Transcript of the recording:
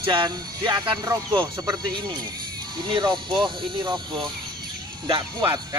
Hujan, dia akan roboh seperti ini. Ini roboh, ini roboh. Nggak kuat.